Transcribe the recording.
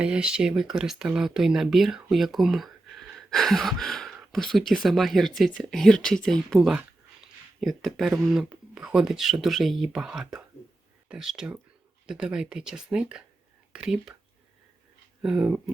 А я ще й використала той набір, у якому, по суті, сама гірчиця і була. І от тепер воно виходить, що дуже її багато. Так що додавайте часник, кріп.